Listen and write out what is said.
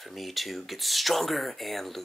for me to get stronger and lose.